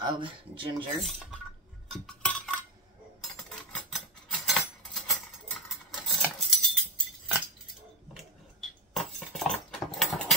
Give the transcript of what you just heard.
Of ginger.